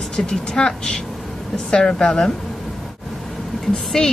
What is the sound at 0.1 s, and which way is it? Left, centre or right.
Speech, centre.